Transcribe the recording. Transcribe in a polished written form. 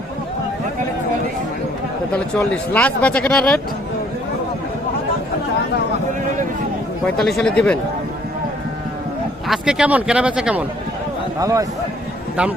45, 44। Last বেচা কেনার rate 45 হলে দিবেন। আজকে কেমন কেনা বেচা কেমন? ভালো আছে। দাম।